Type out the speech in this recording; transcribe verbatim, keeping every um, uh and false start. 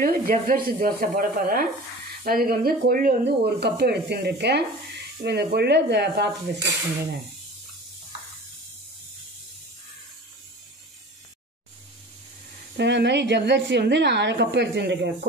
ஜவ்வரிசி தோசை போட போகிறேன். அதுக்கு வந்து கொள்ளு வந்து ஒரு கப்பு எடுத்துன்னு இருக்கேன். இப்போ இந்த கொள்ளு இந்த பாத்திரத்தை சேர்த்துக்கிறேன். இந்த மாதிரி ஜவ்வரிசி வந்து நான் அரை கப்பு எடுத்துன்னு இருக்கேன்.